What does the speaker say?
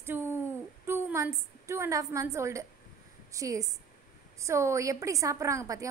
2 months, 2.5 months old she is. So எப்படி சாப்பிட்றாங்க பார்த்தியா?